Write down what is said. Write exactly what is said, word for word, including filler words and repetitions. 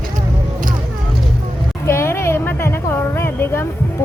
കയറി വരുമ്പോൾ തന്നെ കുറേ അധികം.